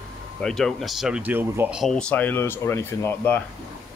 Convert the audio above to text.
They don't necessarily deal with like wholesalers or anything like that.